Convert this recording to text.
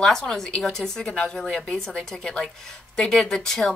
Last one was Egotistic, and that was really upbeat, so they took it like, they did the chill